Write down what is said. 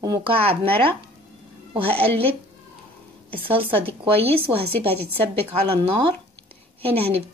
ومكعب مرق، وهقلب الصلصة دي كويس وهسيبها تتسبك على النار. هنا.